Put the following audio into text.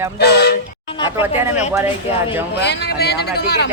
અમદાવાદ. આ તો અત્યારે અમે ઉભા રહી ગયા જમવા અને હમણાં ટિકિટ.